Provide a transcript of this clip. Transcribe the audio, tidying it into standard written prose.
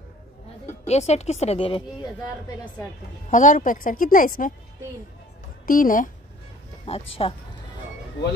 ये सेट किस तरह दे रहे? ये 1000 रुपये का सेट है। 1000 रुपये का सेट। कितना है इसमें? तीन है। अच्छा।